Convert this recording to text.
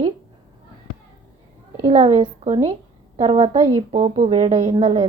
ఇలా వేసుకొని తర్వాత ఈ పోపు వేడయిందా లేదా.